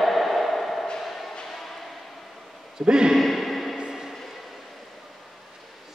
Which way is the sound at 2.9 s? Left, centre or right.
Centre.